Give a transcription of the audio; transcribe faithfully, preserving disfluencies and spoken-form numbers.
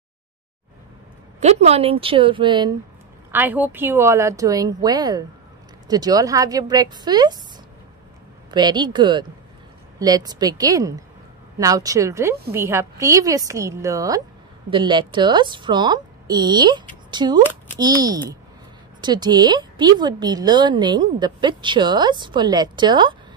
Good morning, children. I hope you all are doing well. Did you all have your breakfast? Very good. Let's begin. Now, children, we have previously learned the letters from A to E. Today, we would be learning the pictures for letter